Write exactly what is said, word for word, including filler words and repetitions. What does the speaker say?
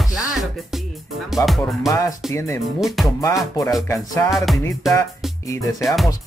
Claro que sí. Vamos Va por más, tiene mucho más por alcanzar, Dinita, y deseamos.